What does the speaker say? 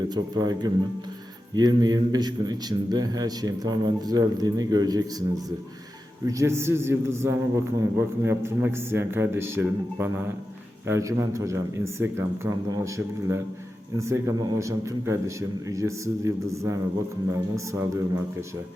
Toprağa gömün. 20-25 gün içinde her şeyin tamamen düzeldiğini göreceksinizdir. Ücretsiz yıldızname bakımı bakım yaptırmak isteyen kardeşlerim bana Ercüment Hocam Instagram kanalından ulaşabilirler. Instagram'dan ulaşan tüm kardeşlerimin ücretsiz yıldızname bakımlarını sağlıyorum arkadaşlar.